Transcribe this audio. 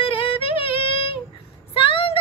सांग.